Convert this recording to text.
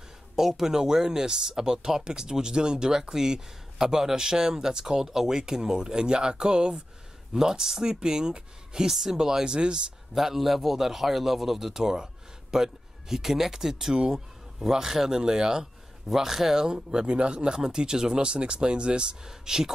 Open awareness about topics which dealing directly about Hashem, that's called awakened mode. And Yaakov, not sleeping, he symbolizes that level, that higher level of the Torah. But he connected to Rachel and Leah. Rachel, Rabbi Nachman teaches, Rav Nosson explains this, she